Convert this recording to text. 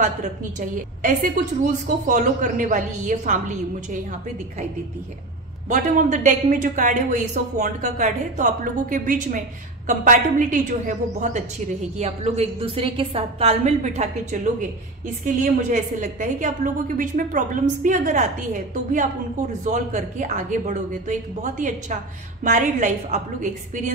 बात रखनी चाहिए। ऐसे कुछ रूल्स को फॉलो करने वाली ये फैमिली मुझे यहाँ पे दिखाई देती है। Bottom of the deck में जो कार्ड है वो S of wand का कार्ड है, तो आप लोगों के बीच में कंपैटिबिलिटी जो है वो बहुत अच्छी रहेगी। आप लोग एक दूसरे के साथ तालमेल बिठा के चलोगे। इसके लिए मुझे ऐसे लगता है कि आप लोगों के बीच में प्रॉब्लम्स भी अगर आती है तो भी आप उनको रिजॉल्व करके आगे बढ़ोगे, तो एक बहुत ही अच्छा मैरिड लाइफ आप लोग एक्सपीरियंस।